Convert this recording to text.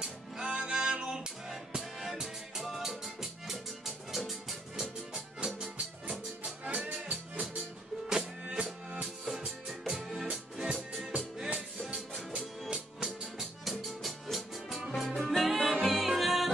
Hagan un puente mejor.